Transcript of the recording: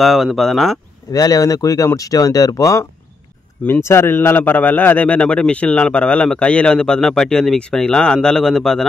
வந்து பார்த்தோன்னா வேலையை வந்து குயிக்காக முடிச்சுட்டே வந்துட்டே இருப்போம். மின்சாரம் இல்லைனாலும் பரவாயில்ல, அதேமாதிரி நம்மகிட்ட மிஷின் இல்லைனாலும் பரவாயில்ல, நம்ம கையில் வந்து பார்த்தோன்னா பட்டி வந்து மிக்ஸ் பண்ணிக்கலாம். அந்த அளவுக்கு வந்து பார்த்தோன்னா.